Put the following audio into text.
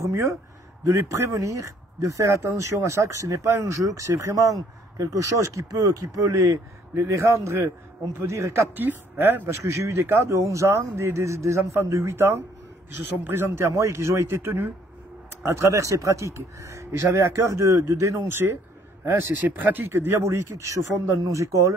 Mieux de les prévenir, de faire attention à ça, que ce n'est pas un jeu, que c'est vraiment quelque chose qui peut les rendre, on peut dire, captifs, hein, parce que j'ai eu des cas de 11 ans, des enfants de 8 ans qui se sont présentés à moi et qui ont été tenus à travers ces pratiques. Et j'avais à cœur de dénoncer, hein, ces pratiques diaboliques qui se font dans nos écoles.